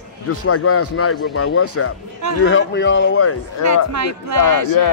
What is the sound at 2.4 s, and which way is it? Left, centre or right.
Speech, left.